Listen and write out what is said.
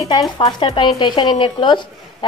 Times faster penetration in your clothes.